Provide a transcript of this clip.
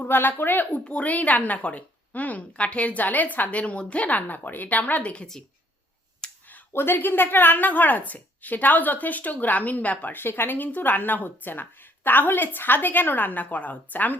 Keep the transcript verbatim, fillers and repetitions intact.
দুপুরবেলা করে উপরেই রান্না করে, হুম, কাঠের জালে ছাদের মধ্যে রান্না করে, এটা আমরা দেখেছি। ওদের কিন্তু একটা রান্নাঘর আছে, সেটাও যথেষ্ট গ্রামীণ ব্যাপার, সেখানে কিন্তু রান্না হচ্ছে না। তাহলে ছাদে কেন রান্না করা হচ্ছে? আমি।